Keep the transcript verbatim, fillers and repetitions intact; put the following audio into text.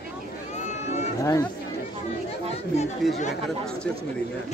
Nein. Büyük karıp çıkacak mı diyeyim ya?